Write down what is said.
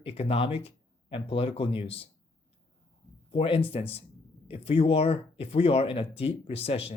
economic and political news. For instance, if we are in a deep recession,